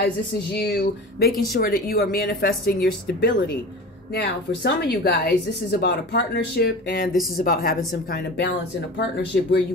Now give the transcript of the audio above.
This is you making sure that you are manifesting your stability. Now, for some of you guys, this is about a partnership, and this is about having some kind of balance in a partnership where you